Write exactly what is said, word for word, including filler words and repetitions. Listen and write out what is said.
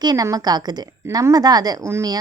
நம்ம காக்குது. நம்ம தான் அதை உண்மையாக.